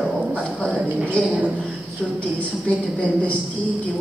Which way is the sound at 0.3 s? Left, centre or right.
Left.